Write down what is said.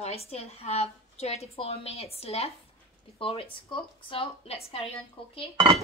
I still have 34 minutes left before it's cooked, so let's carry on cooking.